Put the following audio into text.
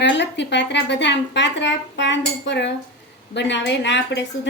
અલગથી પાતરા બધા આમ પાતરા પાંદ ઉપર બનાવે ને આપણે.